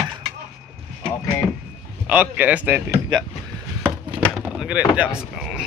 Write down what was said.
Okay. Okay, steady. Ya. Great job.